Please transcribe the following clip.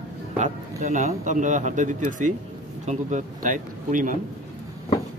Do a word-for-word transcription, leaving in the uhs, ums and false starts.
হাতটা না, তো আমরা হাতটা দিতেছি যন্ত্রটা টাইট পরিমাণ।